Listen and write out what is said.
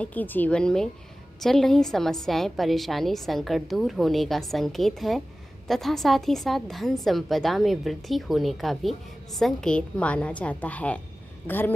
कि जीवन में चल रही समस्याएं, परेशानी, संकट दूर होने का संकेत है तथा साथ ही साथ धन संपदा में वृद्धि होने का भी संकेत माना जाता है। घर में।